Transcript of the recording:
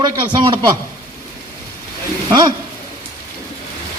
ಕೆಲಸ ಮಾಡಪ್ಪ. ಹಾಂ.